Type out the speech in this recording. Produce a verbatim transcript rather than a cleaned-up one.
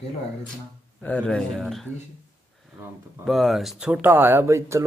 अरे यार बस छोटा आया भाई, चलो।